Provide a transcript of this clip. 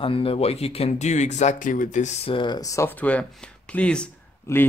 and what you can do exactly with this software, please leave.